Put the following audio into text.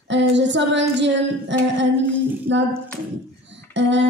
Że co będzie na.